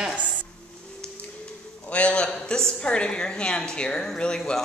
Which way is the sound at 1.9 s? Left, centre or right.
Left.